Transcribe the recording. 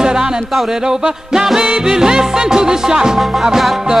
Sat down and thought it over. Now, baby, listen to the shot. I've got the